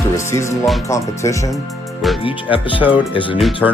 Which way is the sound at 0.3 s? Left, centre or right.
Centre.